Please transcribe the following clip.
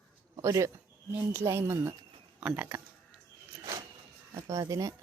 ഒരു mint lime ഒന്ന് ഉണ്ടാക്കാം. അപ്പോൾ അതിന്